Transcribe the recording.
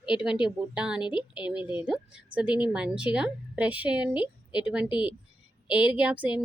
ఎటువంటి బుట్ట అనేది ఏమీ లేదు. సో దీన్ని మంచిగా ప్రెస్ చేయండి. ఎటువంటి ఎయిర్ గ్యాప్స్ ఏం.